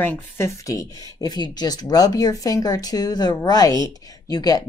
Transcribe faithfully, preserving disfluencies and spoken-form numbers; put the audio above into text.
Strength fifty. If you just rub your finger to the right, you get